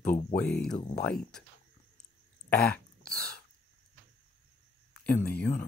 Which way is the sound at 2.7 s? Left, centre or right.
Centre.